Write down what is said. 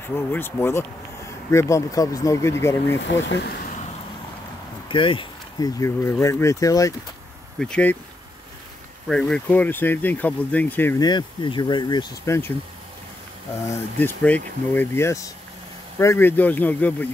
With a spoiler. Rear bumper cover is no good. You got a reinforcement. Okay, here's your right rear taillight. Good shape. Right rear quarter, same thing. Couple of dings here and there. Here's your right rear suspension. Disc brake, no ABS. Right rear door's no good, but you